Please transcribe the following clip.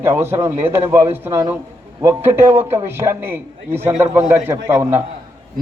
అవసరం లేదని భావిస్తున్నాను. ఒక్కటే ఒక్క విషయాన్ని ఈ సందర్భంగా చెప్తా ఉన్నా.